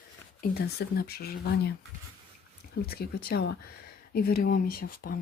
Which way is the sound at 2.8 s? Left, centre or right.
Left.